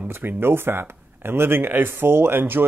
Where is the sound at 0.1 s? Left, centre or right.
Right.